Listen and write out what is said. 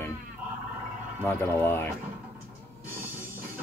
Not gonna lie.